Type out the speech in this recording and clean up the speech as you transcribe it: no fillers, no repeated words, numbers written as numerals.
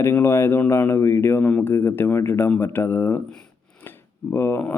കാര്യങ്ങളും ആയതുകൊണ്ടാണ് വീഡിയോ നമുക്ക് കൃത്യമായിട്ട് ഇടാൻ പറ്റാത്തത്. അപ്പോൾ.